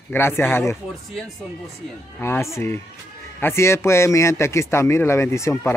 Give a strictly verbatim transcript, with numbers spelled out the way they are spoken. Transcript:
Gracias a Dios. Por cien son doscientos. Ah, sí. Así es, pues, mi gente, aquí está, mire la bendición para